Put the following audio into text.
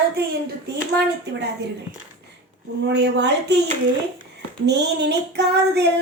வாழ்க்கை என்று தீர்மானித்து விடாதீர்கள். உன்னுடைய வாழ்க்கையில் நீ நினைக்காதது.